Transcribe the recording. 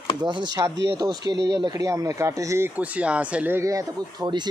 दरअसल शादी है तो उसके लिए ये लकड़ियाँ हमने काटी थी, कुछ यहाँ से ले गए हैं तो कुछ थोड़ी सी।